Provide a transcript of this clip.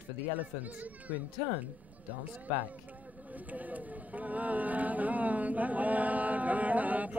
For the elephants, who in turn danced back.